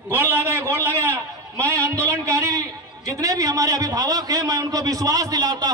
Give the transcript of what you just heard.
गोड़ लगे, गोड़ लगे। मैं आंदोलनकारी जितने भी हमारे अभिभावक हैं, मैं उनको विश्वास दिलाता।